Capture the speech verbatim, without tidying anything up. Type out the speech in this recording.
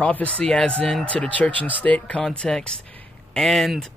Prophecy as in to the church and state context, and